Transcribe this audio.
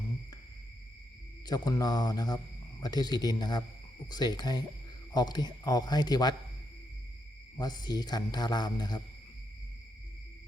เจ้าคุณนอนะครับวัดเทพศิรินทร์นะครับปลุกเสกให้ออกให้ที่วัดศรีขันธารามนะครับ